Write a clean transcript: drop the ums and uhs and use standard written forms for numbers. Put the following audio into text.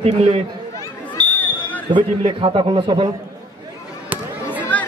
दुवै टिमले खाता खोल्न सफल।